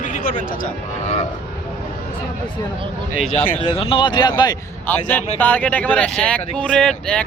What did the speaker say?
বিক্রি করবেন চাচা? এই যে আপনি, ধন্যবাদ রিয়াদ ভাই, আপনার টার্গেট একেবারে অ্যাকুরেট।